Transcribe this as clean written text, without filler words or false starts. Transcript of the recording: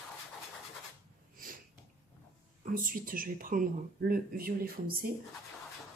Ensuite, je vais prendre le violet foncé.